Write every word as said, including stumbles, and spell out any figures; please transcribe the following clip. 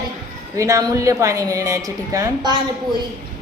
विनामूल्य पाणी मिळण्याचे ठिकाण. पानपोई.